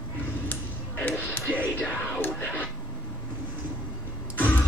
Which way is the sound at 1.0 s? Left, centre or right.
Left.